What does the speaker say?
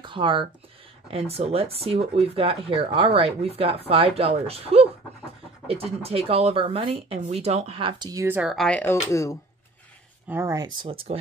Car. And so let's see what we've got here. All right, we've got $5. Whew! It didn't take all of our money, and we don't have to use our IOU. All right, so let's go